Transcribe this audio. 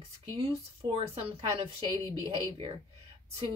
Excuse for some kind of shady behavior to